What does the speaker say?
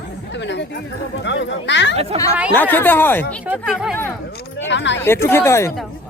তুমি নাও। না, খেতে হয়, একটু খেতে হয়।